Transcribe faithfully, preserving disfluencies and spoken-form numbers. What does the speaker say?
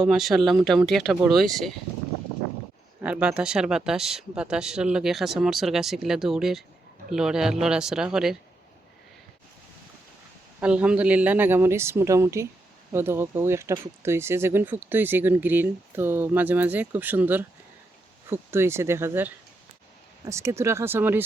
মাশাল্লাহ মোটামুটি একটা বড় হয়েছে। আর বাতাস আর বাতাস, বাতাসের লগে কাঁচামরিচের গাছে গিলা দৌড়ের লড়া লড়াচড়া করে। আলহামদুলিল্লাহ নাগামরিচ মোটামুটি ও একটা ফুক্ত হয়েছে, যেগুন ফুক্ত হয়েছে এগুন গ্রিন, তো মাঝে মাঝে খুব সুন্দর ফুক্ত হয়েছে দেখা যায়। আজকে তোরা কাঁচামরিচ।